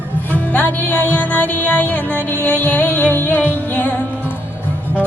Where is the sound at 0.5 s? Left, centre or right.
Centre.